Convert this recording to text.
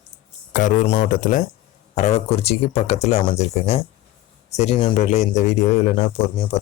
கரூர் மாவட்டத்தில் அரவக்குறிச்சிக்கு பக்கத்தில் அமைஞ்சிருக்குங்க. சரி நண்பர்களே, இந்த வீடியோ இவ்வளோ நேரம் பொறுமையாக.